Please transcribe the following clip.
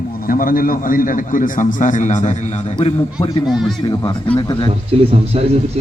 ഞാൻ പറഞ്ഞല്ലോ, അതിന്റെ ഇടയ്ക്കൊരു സംസാരമില്ലാതെ ഒരു 33 ഇസ്തിഗ്ഫാർ. എന്നിട്ട് പറച്ചിൽ സംസാരിക്കുന്നത്.